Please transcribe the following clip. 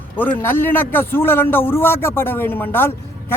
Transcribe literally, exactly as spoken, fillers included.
ஒரு நல்லிணக்க சூழல் ஒன்றை உருவாக்கப்பட வேண்டுமென்றால்.